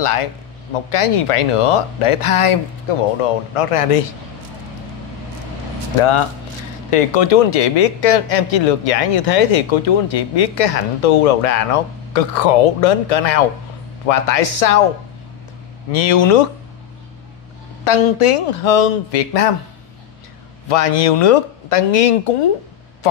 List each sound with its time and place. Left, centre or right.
0.0 s speech: left
5.9 s speech: left
15.9 s speech: left
17.8 s speech: left
20.6 s speech: left